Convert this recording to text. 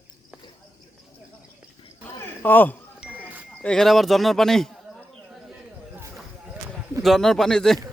ও, এখানে আবার ঝর্ণার পানি, ঝর্ণার পানি যে।